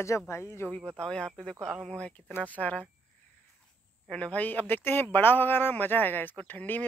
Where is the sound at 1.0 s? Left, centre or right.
Centre.